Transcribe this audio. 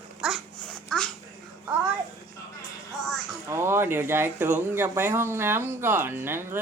โอ๊ย โอ๊ย โอ้ เดี๋ยวยายตึงจะไปห้องน้ำก่อนนะ